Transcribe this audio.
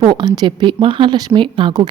పో అని చెప్పి మహాలక్ష్మి నాగుకి.